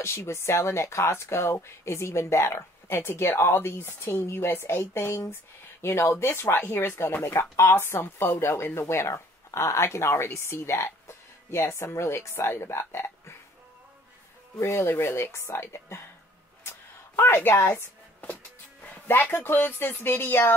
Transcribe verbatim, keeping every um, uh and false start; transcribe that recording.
She was selling at Costco is even better. And to get all these Team U S A things, you know, this right here is gonna make an awesome photo in the winter. Uh, I can already see that. Yes, I'm really excited about that. Really, really excited. All right, guys. That concludes this video.